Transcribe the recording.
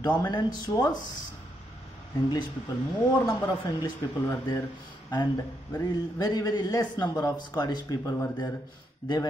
Dominance was English people. More number of English people were there and very, very, very less number of Scottish people were there. They were.